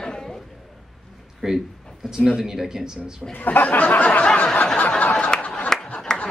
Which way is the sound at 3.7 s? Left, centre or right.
Left.